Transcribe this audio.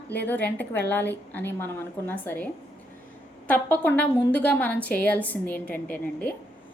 లేదో రెంట్కి వెళ్ళాలి అని మనం అనుకున్నా సరే, తప్పకుండా ముందుగా మనం చేయాల్సింది ఏంటంటేనండి,